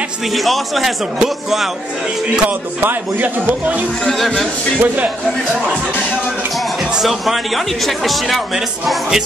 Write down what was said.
Actually, he also has a book out called The Bible. You got your book on you? Right there, man. Where's that? Self-binding. Y'all need to check this shit out, man. It's